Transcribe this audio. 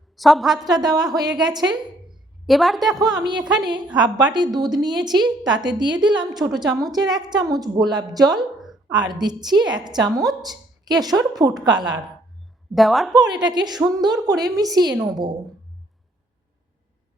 সব ভাতটা দেওয়া হয়ে গেছে। এবার দেখো আমি এখানে হাফ বাটি দুধ নিয়েছি, তাতে দিয়ে দিলাম ছোটো চামচের 1 চামচ গোলাপ জল আর দিচ্ছি 1 চামচ কেশর ফুড কালার। দেওয়ার পর এটাকে সুন্দর করে মিশিয়ে নেব।